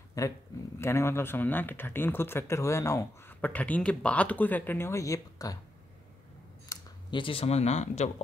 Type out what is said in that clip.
मेरा कहने का मतलब समझना कि 13 खुद फैक्टर हो या ना हो, पर 13 के बाद कोई फैक्टर नहीं होगा, ये पक्का है। ये चीज़ समझना। जब।